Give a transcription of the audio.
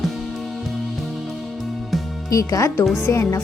ಈಗ ದೋಸೆಯನ್ನು.